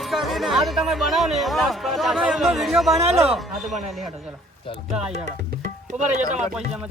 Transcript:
કરીને. હા, તો તમે બનાવો ને લાસ્ટ પર. તમે એમનો વિડીયો બનાવી લો. હા, તો બનાવી લે, હેડો, ચલો. ચાલો. ચાલ, આવી હેડો. ઉભા રહેજો, તમારે પૈસા.